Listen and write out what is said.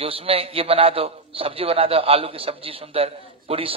उसमें ये बना दो, सब्जी बना दो, आलू की सब्जी सुंदर, पूरी।